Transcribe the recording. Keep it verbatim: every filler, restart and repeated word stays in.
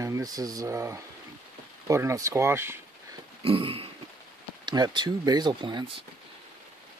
And this is uh, butternut squash. I got two basil plants.